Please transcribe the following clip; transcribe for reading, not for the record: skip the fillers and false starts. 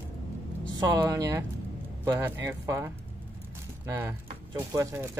Solnya bahan EVA. Nah, coba saya